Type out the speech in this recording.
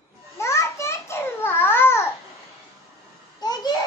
No,